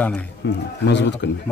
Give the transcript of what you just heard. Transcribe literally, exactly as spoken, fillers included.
है, मजबूत करना।